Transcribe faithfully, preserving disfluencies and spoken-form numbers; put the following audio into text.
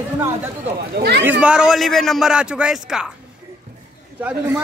इस बार ओली पे नंबर आ चुका है इसका।